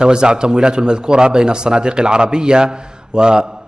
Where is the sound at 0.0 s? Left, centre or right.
Right.